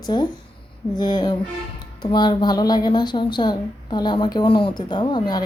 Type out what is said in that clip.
যে তোমার ভালো লাগে না সংসার, তাহলে আমাকে অনুমতি দাও, আমি।